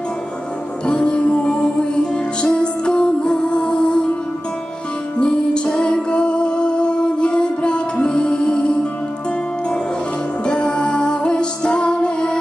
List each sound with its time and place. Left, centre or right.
0.9 s music: centre
5.2 s music: centre
10.4 s music: centre